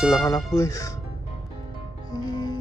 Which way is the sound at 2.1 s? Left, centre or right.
Centre.